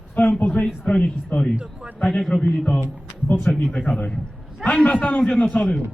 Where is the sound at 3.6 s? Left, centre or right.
Left.